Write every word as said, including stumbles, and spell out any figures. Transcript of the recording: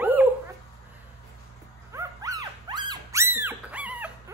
Ooh.